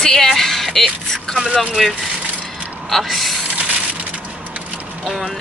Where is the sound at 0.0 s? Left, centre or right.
Centre.